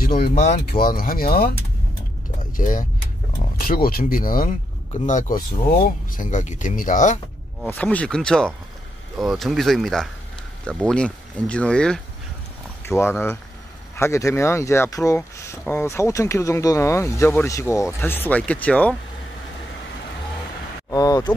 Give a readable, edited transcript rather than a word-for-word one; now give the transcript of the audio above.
엔진오일만 교환을 하면, 자, 이제 출고 준비는 끝날 것으로 생각이 됩니다. 사무실 근처 정비소입니다. 자, 모닝 엔진오일 교환을 하게 되면 이제 앞으로 4, 5천 킬로 정도는 잊어버리시고 타실 수가 있겠죠.